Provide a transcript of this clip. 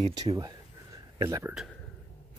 To a leopard.